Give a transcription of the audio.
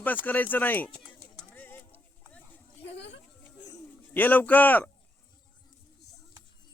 Timepass करायचं नाही, ये लवकर.